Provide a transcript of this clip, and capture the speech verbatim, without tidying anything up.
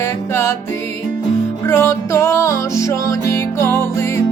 Брехати про то, що ніколи.